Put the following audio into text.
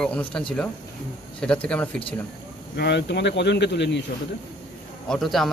অনুষ্ঠান ছিল, সেটার থেকে আমরা ফিরছিলাম। তোমাদের কজনকে তুলে নিয়েছো অটোতে? অটোতে।